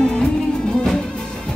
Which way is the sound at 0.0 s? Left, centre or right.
Centre.